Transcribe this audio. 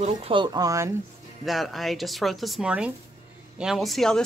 Little quote on that I just wrote this morning, and we'll see how this.